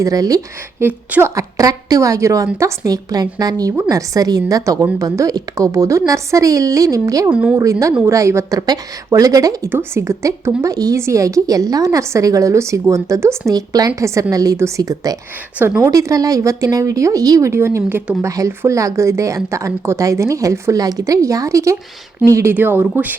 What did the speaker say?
ಇದರಲ್ಲಿ ಹೆಚ್ಚು ಅಟ್ರಾಕ್ಟಿವ್ ಆಗಿರುವಂಥ ಸ್ನೇಕ್ ಪ್ಲ್ಯಾಂಟ್ನ ನೀವು ನರ್ಸರಿಯಿಂದ ತೊಗೊಂಡು ಬಂದು ಇಟ್ಕೋಬೋದು. ನರ್ಸರಿಯಲ್ಲಿ ನಿಮಗೆ 100ರಿಂದ 150 ರೂಪಾಯಿ ಒಳಗಡೆ ಇದು ಸಿಗುತ್ತೆ. ತುಂಬ ಈಸಿಯಾಗಿ ಎಲ್ಲ ನರ್ಸರಿಗಳಲ್ಲೂ ಸಿಗುವಂಥದ್ದು ಸ್ನೇಕ್ ಪ್ಲ್ಯಾಂಟ್ ಹೆಸರಿನಲ್ಲಿ ಇದು ಸಿಗುತ್ತೆ. ಸೊ ನೋಡಿದ್ರಲ್ಲ ಇವತ್ತಿನ ವಿಡಿಯೋ. ಈ ವಿಡಿಯೋ ನಿಮಗೆ ತುಂಬ ಹೆಲ್ಪ್ಫುಲ್ ಆಗಿದೆ ಅಂತ ಅನ್ಕೋತಾ ಇದ್ದೀನಿ. ಹೆಲ್ಪ್ಫುಲ್ ಆಗಿದ್ದರೆ ಯಾರಿಗೆ ನೀಡಿದೆಯೋ ಅವ್ರಿಗೂ.